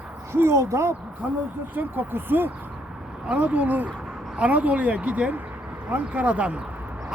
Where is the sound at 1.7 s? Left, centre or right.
Right.